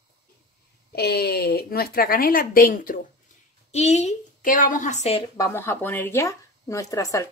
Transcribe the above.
Nuestra canela dentro. ¿Y qué vamos a hacer? Vamos a poner ya nuestra sartén.